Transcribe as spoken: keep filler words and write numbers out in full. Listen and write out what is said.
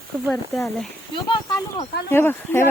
खूप वरती आलंय. हे बघ, हे बघ.